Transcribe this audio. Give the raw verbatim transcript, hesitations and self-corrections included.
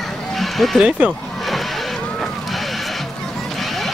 O trem, fião.